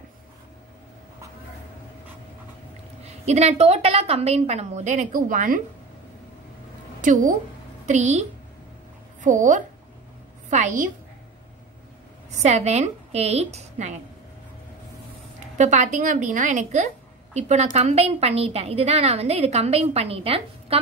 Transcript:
இது நான் டோட்டலாக கம்பைன் பண்ணும்போது எனக்கு 1 2 3 4 5 7 8 9. இப்போ பார்த்தீங்க அப்படின்னா எனக்கு இப்போ நான் கம்பைன் பண்ணிட்டேன். இதுதான் நான் வந்து இது கம்பைன் பண்ணிட்டேன்.